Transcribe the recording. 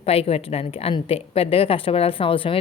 పైకి పెట్టడానికి. అంతే, పెద్దగా కష్టపడాల్సిన అవసరమే.